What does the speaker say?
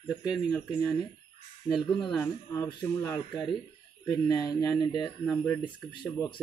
ഇതൊക്കെ നിങ്ങൾക്ക് ഞാൻ നൽകുന്നതാണ്. ആവശ്യമുള്ള ആൾക്കാർ പിന്നെ ഞാൻ എന്റെ നമ്പർ ഡിസ്ക്രിപ്ഷൻ ബോക്സിൽ.